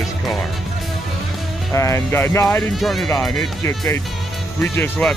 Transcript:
Car. And no, I didn't turn it on. We just left.